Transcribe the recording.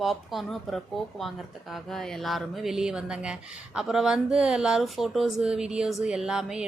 பாப்கார்னும் அப்புறம் கோக் வாங்குறதுக்காக எல்லாருமே வெளியே வந்தாங்க. அப்புறம் வந்து எல்லோரும் ஃபோட்டோஸு வீடியோஸு எல்லாமே.